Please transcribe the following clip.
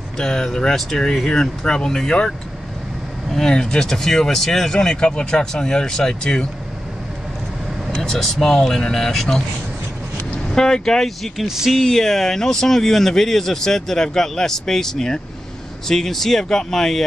The rest area here in Preble, New York. And there's just a few of us here. There's only a couple of trucks on the other side too. It's a small International. Alright guys, you can see, I know some of you in the videos have said that I've got less space in here. So you can see I've got my